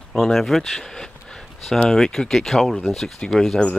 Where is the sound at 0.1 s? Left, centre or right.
Centre.